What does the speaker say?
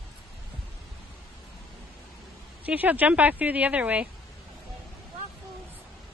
See if she'll jump back through the other way. Waffles.